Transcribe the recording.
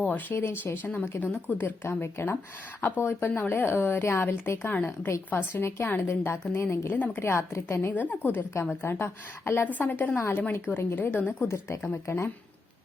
Wash ചെയ്തതിന് ശേഷം നമുക്കിതൊന്ന് കുതിർക്കാൻ വെക്കണം. അപ്പോൾ ഇപ്പം നമ്മൾ രാവിലത്തേക്കാണ് ബ്രേക്ക്ഫാസ്റ്റിനൊക്കെയാണ് ഇത് ഉണ്ടാക്കുന്നതെങ്കിൽ നമുക്ക് രാത്രി തന്നെ ഇത് കുതിർക്കാൻ വെക്കാം കേട്ടോ. അല്ലാത്ത സമയത്ത് ഒരു 4 മണിക്കൂറെങ്കിലും ഇതൊന്ന് കുതിർത്തേക്കാൻ വെക്കണേ.